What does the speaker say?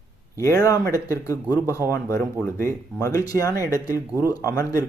ஏழாம் இடத்திற்கு குரு பகவான் வரும் பொழுது மகிழ்ச்சியான இடத்தில் குரு அமர்ந்திருக்கும்.